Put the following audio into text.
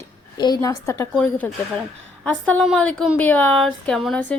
এই নাস্তাটা করে ফেলতে পারেন। আসসালামু আলাইকুম ভিউয়ার্স, কেমন আছেন?